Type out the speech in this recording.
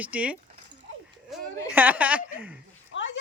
মিষ্টি।